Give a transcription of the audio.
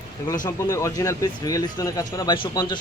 এগুলো সম্পূর্ণ original piece, real স্টোনের কাজ করা, 2250।